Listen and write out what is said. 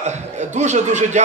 Дуже-дуже дякую.